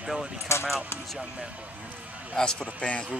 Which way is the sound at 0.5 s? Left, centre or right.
Left.